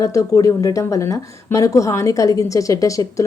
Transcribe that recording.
కూడి ఉండటం వలన మనకు హాని కలిగించే చెడ్డ శక్తుల.